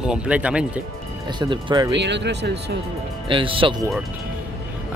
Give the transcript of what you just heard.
Completamente. Este es el Ferry. Y el otro es el Southwark. El Southwark.